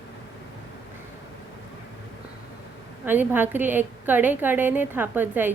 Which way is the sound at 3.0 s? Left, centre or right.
Centre.